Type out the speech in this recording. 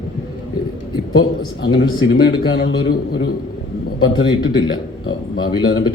ഇപ്പോൾ അങ്ങനെ ഒരു സിനിമ എടുക്കാനുള്ളൊരു പദ്ധതി ഇട്ടിട്ടില്ല. ഭാവിയിൽ അതിനെപ്പറ്റി.